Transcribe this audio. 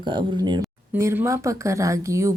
ಅವರು ನಿರ್ಮಾಪಕರಾಗಿಯೂ.